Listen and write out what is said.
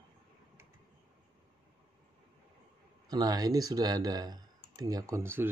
Nah, ini sudah ada, tinggal.